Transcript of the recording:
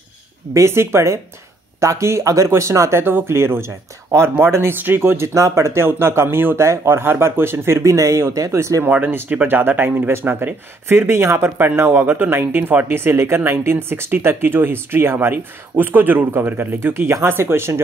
Basic पढ़े ताकि अगर क्वेश्चन आता है तो वो क्लियर हो जाए। और मॉडर्न हिस्ट्री को जितना पढ़ते हैं उतना कम ही होता है और हर बार क्वेश्चन फिर भी नए ही होते हैं, तो इसलिए मॉडर्न हिस्ट्री पर ज़्यादा टाइम इन्वेस्ट ना करें। फिर भी यहाँ पर पढ़ना हुआ अगर तो 1940 से लेकर 1960 तक की जो हिस्ट्री है हमारी उसको जरूर कवर कर ले, क्योंकि यहाँ से क्वेश्चन जो